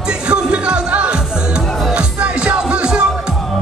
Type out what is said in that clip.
Dik goed eruit aan. Speciaal verzoek.